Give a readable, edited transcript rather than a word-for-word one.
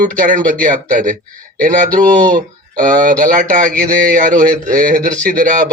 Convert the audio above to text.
ಕಾರಣ ಬಗ್ಗೆ ಆಗ್ತಾ ಇದೆ. ಏನಾದ್ರೂ ಗಲಾಟೆ ಆಗಿದೆ, ಯಾರು ಹೆದರ್ಸಿದಾರ?